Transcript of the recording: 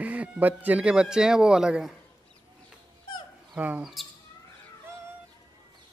जिनके बच्चे हैं वो अलग हैं। हाँ।